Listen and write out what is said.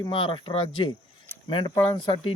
महाराष्ट्र राज्य मेंढपाळांसाठी.